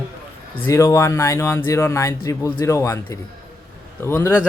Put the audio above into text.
01910900013। তো বন্ধুরা।